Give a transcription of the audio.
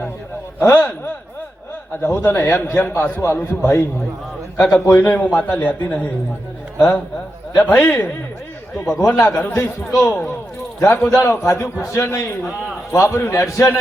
હન આજે હું તને એમ કેમ પાછું આલું છું ભાઈ, કાકા કોઈનો હું માતા લેતી નહીં. હા લે ભાઈ, તું ભગવાનના ઘરથી છૂટો જા, કોદાળો ખાધું ખૂટશે નહીં, વાપર્યું નેટશે નહીં.